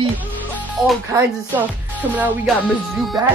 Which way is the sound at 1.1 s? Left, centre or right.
Centre.